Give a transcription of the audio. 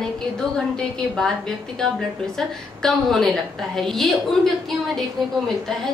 के 2 घंटे के बाद व्यक्ति का ब्लड प्रेशर कम होने लगता है। ये उन व्यक्तियों में देखने को मिलता है।